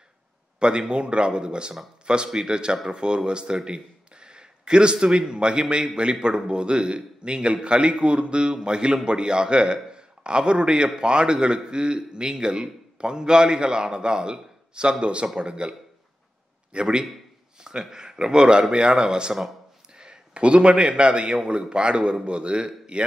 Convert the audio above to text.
13வது வசனம், 1 Peter chapter 4 verse 13. கிறிஸ்துவின் மகிமை வெளிப்படும் போது நீங்கள் களி கூர்ந்து மகிழும்படியாக அவருடைய பாடுகளுக்கு நீங்கள் பங்காளிகளானதால் சந்தோஷப்படுங்கள். எப்படி? ரொம்ப ஒரு அருமையான வசனம். புதுமன்னு என்னாதீங்க உங்களுக்கு பாடு வரும்போது.